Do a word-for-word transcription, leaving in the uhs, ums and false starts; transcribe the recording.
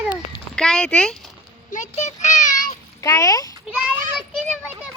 काय आहे ते? काय आहे?